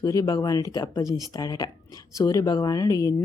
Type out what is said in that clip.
సూర్యభగవానుడికి అప్పగింస్తాడట. సూర్యభగవానుడు ఎన్నో.